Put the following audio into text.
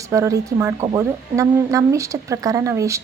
ಬರೋ ರೀತಿ ಮಾಡ್ಕೋಬೋದು. ನಮ್ಮಿಷ್ಟದ ಪ್ರಕಾರ ನಾವು ಎಷ್ಟು.